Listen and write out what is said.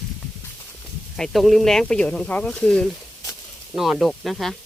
ไผ่ตรงริมแล้งประโยชน์ของเขาก็คือ หน่อดกนะคะ